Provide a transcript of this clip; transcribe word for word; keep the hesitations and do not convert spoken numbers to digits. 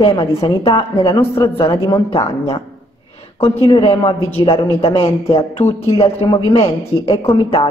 Tema di sanità nella nostra zona di montagna. Continueremo a vigilare unitamente a tutti gli altri movimenti e comitati.